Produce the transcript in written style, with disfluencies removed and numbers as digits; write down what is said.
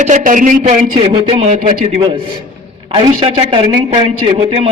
Turning पॉइंटचे होते महत्वाचे दिवस, आयुष्याच्या टर्निंग पॉइंटचे होते.